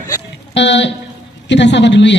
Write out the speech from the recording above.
Kita sapa dulu ya.